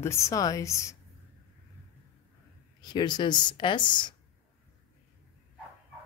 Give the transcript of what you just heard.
The size. Here says S.